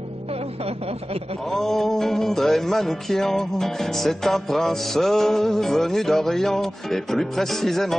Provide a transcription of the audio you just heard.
André Manoukian, c'est un prince venu d'Orient, et plus précisément.